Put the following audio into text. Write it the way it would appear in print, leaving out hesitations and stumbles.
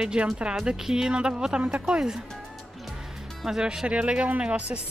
De entrada que não dá pra botar muita coisa. Mas eu acharia legal um negócio assim.